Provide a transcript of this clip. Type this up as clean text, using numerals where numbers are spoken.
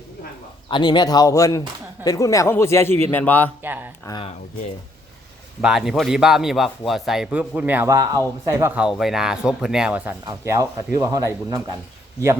อันนี้แม่เฒ่าเพิ่น เป็นคุณแม่ของผู้เสียชีวิตแม่นบ่ จ้ะ โอเค บาดนี้พอดีบ่าวมีว่าขั่วไส้ปุ๊บ คุณแม่ว่าเอาใส่พาข้าวไว้หน้าศพเพิ่นแน่ว่าซั่น เอาแจ๋ว ก็ถือว่าเฮาได้บุญนำกัน เยี่ยม